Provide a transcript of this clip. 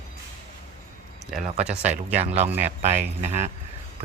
เดี๋ยวเราก็จะใส่ลูกยางรองแหนบไปนะฮะ